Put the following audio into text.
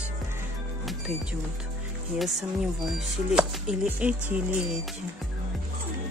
Вот эти вот. Я сомневаюсь, или эти, или эти.